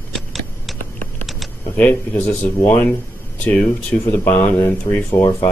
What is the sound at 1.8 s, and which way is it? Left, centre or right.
Speech, left.